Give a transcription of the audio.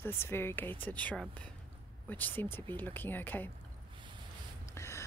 This variegated shrub, which seemed to be looking okay.